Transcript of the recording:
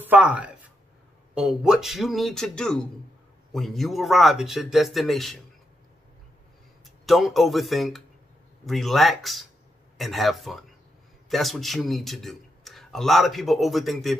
5 on what you need to do when you arrive at your destination. Don't overthink, relax, and have fun. That's what you need to do. A lot of people overthink their